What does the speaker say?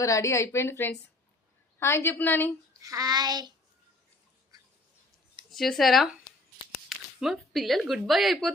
Ready అయిపోయింది friends. Hi చెప్పు Nani. Hi. చూసారా, మా పిల్లలు గుడ్ బాయ్ అయిపోతున్నారు.